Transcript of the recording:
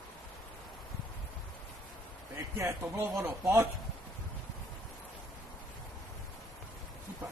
Pěkně, to bylo ono, pojď. Super.